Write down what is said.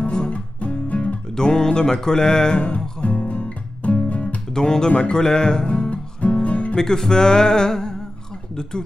Don de ma colère, don de ma colère, mais que faire de tout?